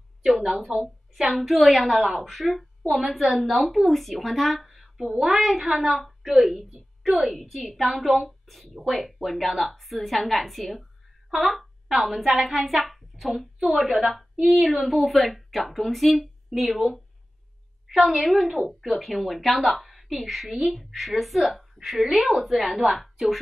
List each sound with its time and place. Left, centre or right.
0.4 s a woman's voice: centre
17.8 s a sound: centre
18.1 s a woman's voice: centre